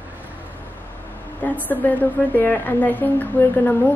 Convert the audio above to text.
That's the bed over there, and I think we're gonna move.